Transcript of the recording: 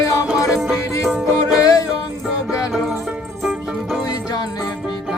আমার পীড়িত করে অঙ্গ গেল, শুধুই জানে।